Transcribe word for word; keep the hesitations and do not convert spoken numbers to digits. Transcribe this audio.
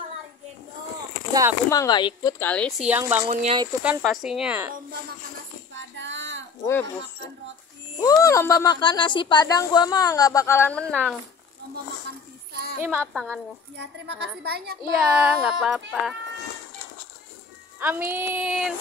Lari gendong. Enggak, aku mah nggak ikut kali. Siang bangunnya itu kan pastinya. Lomba makan nasi padang. Gue lomba makan roti. Uh, lomba makan nasi padang gua mah nggak bakalan menang. Lomba makan pisang. Ini maaf tangannya. Ya, terima kasih banyak, Iya, nggak apa-apa. Amin.